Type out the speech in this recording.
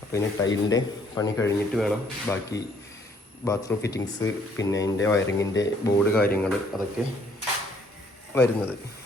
അപ്പോൾ ഇനി ടൈലിന്റെ പണി കഴിഞ്ഞിട്ട് വേണം ബാക്കി ബാത്റൂം ഫിറ്റിങ്സ്, പിന്നെ അതിന്റെ വയറിങ്ങിന്റെ ബോർഡ് കാര്യങ്ങൾ അതൊക്കെ വരുന്നത്.